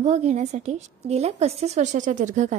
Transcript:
अनुभव घेण्यासाठी गेल्या 35 वर्षाच्या दीर्घकालीन.